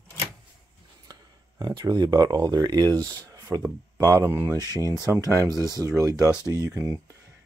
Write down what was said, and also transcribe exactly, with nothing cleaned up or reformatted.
That's really about all there is for the bottom of the machine. Sometimes this is really dusty. You can